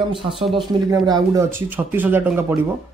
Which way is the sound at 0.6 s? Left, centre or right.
Centre.